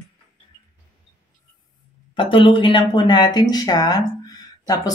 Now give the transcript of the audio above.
Patuluin lang po natin siya. Tapos